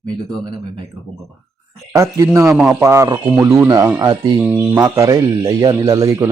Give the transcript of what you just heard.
May lutuan ka na, may microphone ka pa. At yun na nga mga par, kumulo na ang ating mackerel. Ayan, ilalagay ko na.